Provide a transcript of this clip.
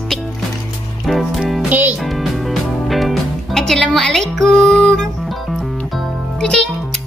Tik. Hey. Assalamualaikum. Kucing.